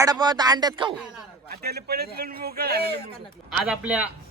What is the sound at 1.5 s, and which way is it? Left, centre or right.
Speech, right.